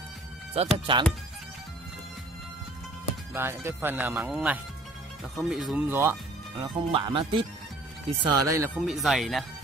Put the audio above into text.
Rất chắc chắn. Và những cái phần mắng này nó không bị rúm gió, nó không bả ma tít. Thì sờ đây là không bị dày nè.